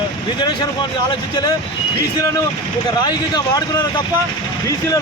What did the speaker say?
Reservation కోసం ఆలోచించలే. బీసీలను ఒక రాజకీయంగా వాడుకున్నారు తప్ప బీసీల.